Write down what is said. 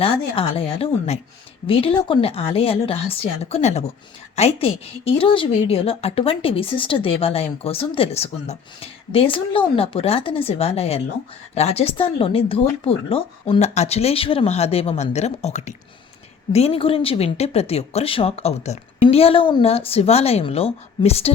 వేలాది ఆలయాలు ఉన్నాయి. వీటిలో కొన్ని ఆలయాలు రహస్యాలకు నెలవు. అయితే ఈరోజు వీడియోలో అటువంటి విశిష్ట దేవాలయం కోసం తెలుసుకుందాం. దేశంలో ఉన్న పురాతన శివాలయాల్లో రాజస్థాన్లోని ధోల్పూర్లో ఉన్న అచలేశ్వర మహాదేవ మందిరం ఒకటి. దీని గురించి వింటే ప్రతి ఒక్కరు షాక్ అవుతారు. ఇండియాలో ఉన్న శివాలయంలో మిస్టర్.